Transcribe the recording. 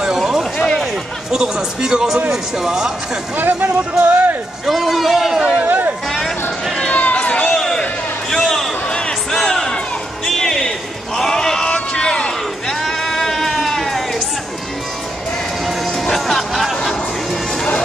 よ。元子さん、スピードが遅くなってきたわ。頑張れ元子。頑張れ元子。ラスト5、4、3、2、オーケー、ナイス。